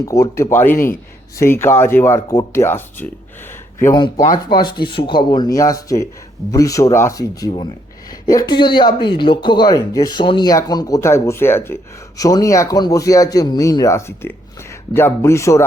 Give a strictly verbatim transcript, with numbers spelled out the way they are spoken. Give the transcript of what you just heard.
করতে পারিনি, সেই কাজ এবার করতে আসছে এবং পাঁচ পাঁচটি সুখবর নিয়ে আসছে বৃষ রাশির জীবনে। একটু যদি আপনি লক্ষ্য করেন যে শনি এখন কোথায় বসে আছে, শনি এখন বসে আছে মীন রাশিতে, যা বৃষ।